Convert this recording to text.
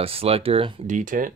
Selector detent.